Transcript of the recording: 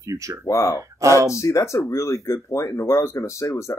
future. Wow. That's a really good point. And what I was going to say was that